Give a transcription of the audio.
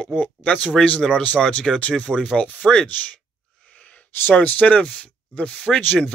Well, that's the reason that I decided to get a 240 volt fridge. So instead of the fridge